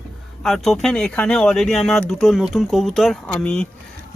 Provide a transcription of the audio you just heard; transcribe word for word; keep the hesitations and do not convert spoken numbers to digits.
আর তো ফ্রেন্ড, এখানে অলরেডি আমার দুটো নতুন কবুতর আমি।